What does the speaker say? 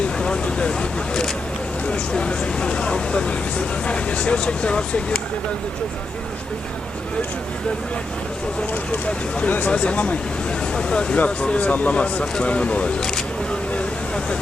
Daha önce de birlikte görüştüğümüz noktalarımızı. Gerçekten hapse girince ben de çok üzülmüştüm. Ve üzüntülerimi o zaman çok açıkça ifade ettim. Hatta Platformu sallamazsak memnun olacağım. Onun.